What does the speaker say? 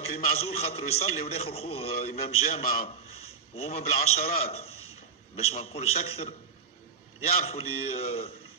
اللي معزول خاطر يصلي والآخر خوه امام جامع، وهما بالعشرات باش ما نقولش أكثر، يعرفوا اللي.